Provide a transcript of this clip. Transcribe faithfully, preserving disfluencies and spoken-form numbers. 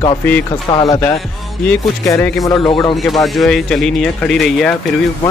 काफ़ी खस्ता हालत है। ये कुछ कह रहे हैं कि मतलब लॉकडाउन के बाद जो है ये चली नहीं है, खड़ी रही है, फिर भी।